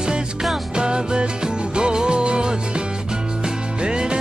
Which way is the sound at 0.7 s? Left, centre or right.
Right.